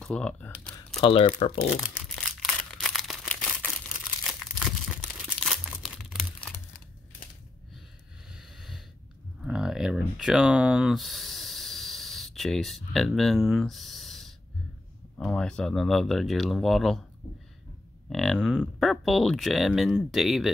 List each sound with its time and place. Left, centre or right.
0.0 s typing: centre
1.0 s speech: left
1.8 s crumpling: centre
8.3 s a sound: centre
15.1 s speech: centre
18.1 s speech: centre